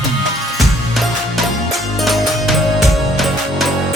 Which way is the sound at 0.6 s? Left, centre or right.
Centre.